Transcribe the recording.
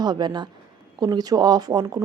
হবে না, কোনো কিছু অফ অন কোনো।